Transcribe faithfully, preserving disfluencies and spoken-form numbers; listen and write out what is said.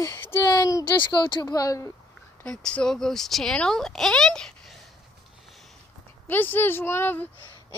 Then just go to Project Zorgo's channel, and this is one of.